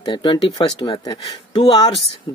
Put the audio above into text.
21st में आते हैं। 2 आवर्स।